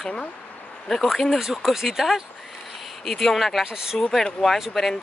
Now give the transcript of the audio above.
Gema recogiendo sus cositas. Y tío, una clase súper guay, súper.